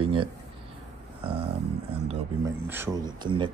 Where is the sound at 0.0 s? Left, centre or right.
Centre.